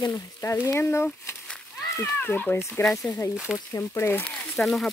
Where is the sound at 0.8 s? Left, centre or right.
Left.